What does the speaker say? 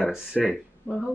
Gotta say. Well,